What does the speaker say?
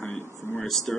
From where I started.